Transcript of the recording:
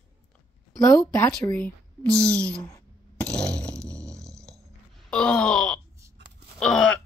Low battery.